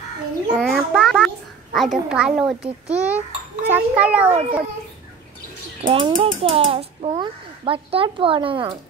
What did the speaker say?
அது பால் ஊற்றிட்டு சர்க்கரை ஊற்றி 2 ஸ்பூன் பட்டர் போடணும்.